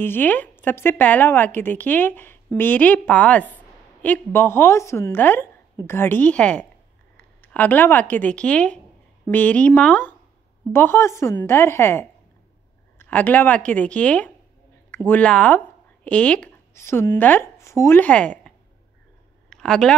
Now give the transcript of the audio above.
लीजिए, सबसे पहला वाक्य देखिए, मेरे पास एक बहुत सुंदर घड़ी है। अगला वाक्य देखिए, मेरी माँ बहुत सुंदर है। अगला वाक्य देखिए, गुलाब एक सुंदर फूल है। अगला।